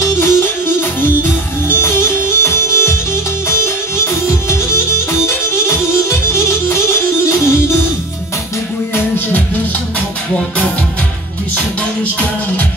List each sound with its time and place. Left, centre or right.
0.2 s music: left